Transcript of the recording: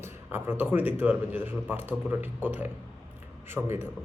আপনারা তখনই দেখতে পারবেন যে আসলে পার্থক্যটা ঠিক কোথায়। সঙ্গেই থাকুন।